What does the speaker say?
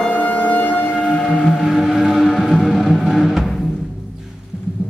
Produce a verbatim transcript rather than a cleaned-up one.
(no speech)